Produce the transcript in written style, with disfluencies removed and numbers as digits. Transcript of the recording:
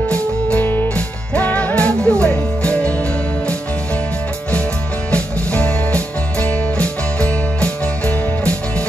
Time's a wasting.